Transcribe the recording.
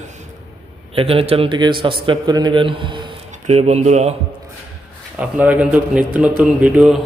এখানে চ্যানেলটিকে সাবস্ক্রাইব করে নেবেন। প্রিয় বন্ধুরা, আপনারা কিন্তু নিত্য নতুন ভিডিও।